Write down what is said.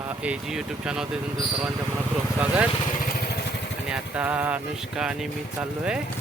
AG YouTube चॅनलमध्ये तुमचं सर्वांचं मनपूर्वक स्वागत. आणि आता अनुष्का आणि मी चाललो आहे.